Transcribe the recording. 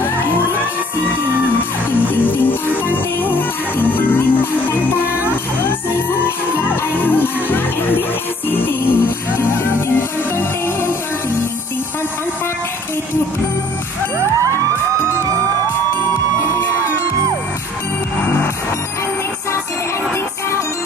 Em biết em si tình, tình tình tình tan tan tình tan tình tình tình tan tan tan. Giây phút em gặp anh là em biết em si tình, tình tình tình tan tan tình tan tình tình tình tan tan tan. Anh tính sao rồi anh tính sao?